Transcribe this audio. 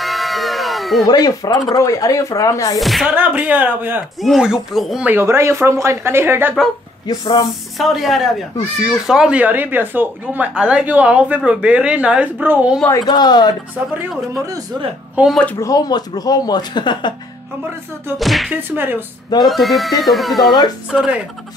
Oh, where are you from, bro? Are you from? Saudi Arabia. Oh, you, oh my God, where are you from? Can I hear that, bro? You from? Saudi Arabia. You see, you Saudi Arabia. So you might, I like your outfit, bro. Very nice, bro. Oh my God. How much, bro? How much, bro? How much? How much is 250 Marius? Dollar 250, $250. Sorry.